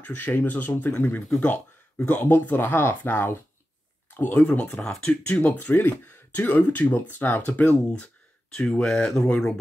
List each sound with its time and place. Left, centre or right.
0.0 s speech: left
4.2 s speech: left; by 5.1 s centre
5.2 s speech: left
8.5 s speech: centre